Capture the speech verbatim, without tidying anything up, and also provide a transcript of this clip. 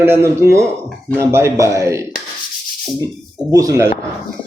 ഞാൻ നിർത്തുന്നു. എന്നാ ബൈ ബൈ. കുബൂസ് ഉണ്ടാകും.